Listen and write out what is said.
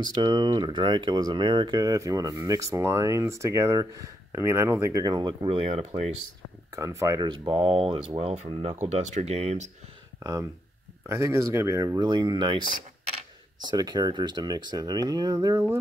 Tombstone or Dracula's America, if you want to mix lines together. I mean, I don't think they're going to look really out of place. Gunfighter's Ball as well from Knuckleduster Games. I think this is going to be a really nice set of characters to mix in. I mean, yeah, they're a little